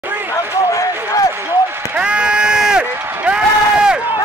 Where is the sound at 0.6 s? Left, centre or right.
Left.